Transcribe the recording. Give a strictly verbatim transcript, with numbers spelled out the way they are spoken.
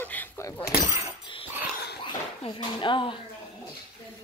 My brain. My brain. Oh.